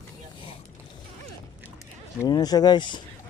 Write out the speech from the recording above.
Yun na siya guys.